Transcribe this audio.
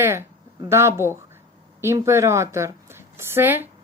Дабог, імператор. Це.